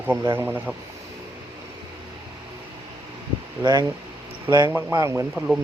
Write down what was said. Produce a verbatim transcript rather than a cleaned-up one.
ความแรงของมันนะครับ แรง แรงมาก ๆ เหมือนพัดลม